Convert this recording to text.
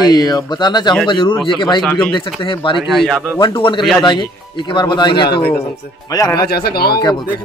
बताना चाहूंगा जरूर, जेके भाई की वीडियो में देख सकते हैं, बारीकी 1 to 1 करके बताएंगे, एक ही बार बताएंगे तो मजा आ रहा है। जैसा गाँव क्या बोलते हैं।